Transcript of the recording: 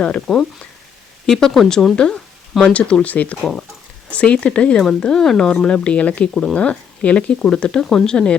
இருக்கும். இப்போ கொஞ்சோண்டு மஞ்சத்தூள் சேர்த்துக்கோங்க. சேர்த்துட்டு இதை வந்து நார்மலாக இப்படி இலக்கி கொடுங்க. இலக்கி கொடுத்துட்டு கொஞ்சம் நேரம்.